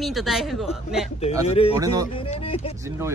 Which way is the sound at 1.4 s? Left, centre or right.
Centre.